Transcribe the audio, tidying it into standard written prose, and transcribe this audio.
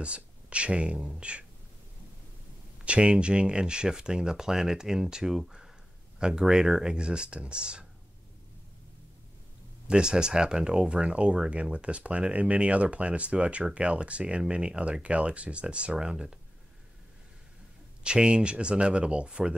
Change. Changing and shifting the planet into a greater existence. This has happened over and over again with this planet and many other planets throughout your galaxy and many other galaxies that surround it. Change is inevitable for